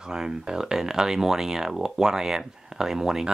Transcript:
Home in early morning, 1 AM, early morning.